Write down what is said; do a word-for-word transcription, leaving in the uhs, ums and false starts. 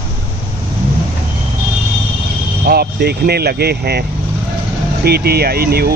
आप देखने लगे हैं T T I news.